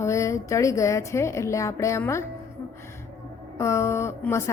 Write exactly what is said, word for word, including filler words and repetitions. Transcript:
હવે ચડી ગયા છે એટલે આપણે આમાં મસાલા.